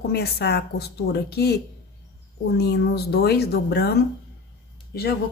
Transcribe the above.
Começar a costura aqui, unindo os dois, dobrando, e já vou